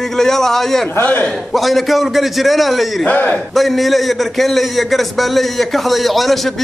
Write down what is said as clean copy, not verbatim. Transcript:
Dhiiglayaal ahaayeen, waxayna ka howlgeli jireenaa la yidhi Dayniile iyo Dharkeenley iyo Garas Baalley iyo Kaxda iyo Ceelasha.